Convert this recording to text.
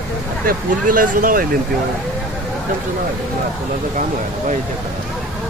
ते पूल बी लय जुना व्हायले त्यो, एकदम जुना व्हायले. पुलाचं काम व्हायला पाहिजे.